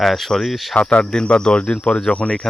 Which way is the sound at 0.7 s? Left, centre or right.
Left.